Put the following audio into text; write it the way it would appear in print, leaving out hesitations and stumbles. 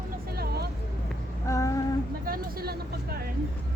Na sila, oh. Ah. Nag-ano sila ng pagkain.